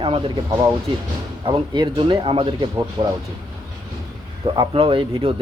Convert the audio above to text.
আমাদেরকে ভাবা উচিত এবং এর জন্যে আমাদেরকে ভোট করা উচিত। তো আপনারাও এই ভিডিও।